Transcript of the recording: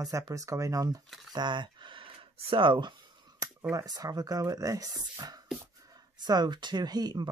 Zebras going on there. So let's have a go at this. So to heat and